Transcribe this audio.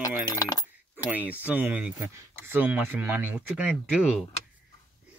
Many coins, so many coins, so much money. What you gonna do?